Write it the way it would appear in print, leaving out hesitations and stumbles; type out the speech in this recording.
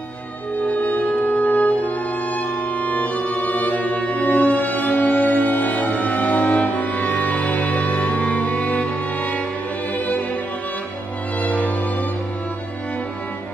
(no speech)